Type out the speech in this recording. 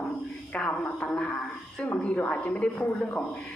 กามตัณหา ซึ่งบางทีเราอาจจะไม่ได้พูดเรื่องของ